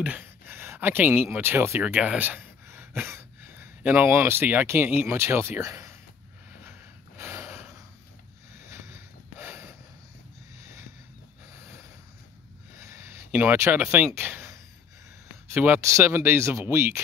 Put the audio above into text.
I can't eat much healthier, guys. In all honesty, I can't eat much healthier. You know, I try to think throughout the 7 days of a week.